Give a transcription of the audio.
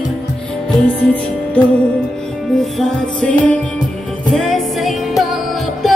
既是前度，沒法子，如這聲不立。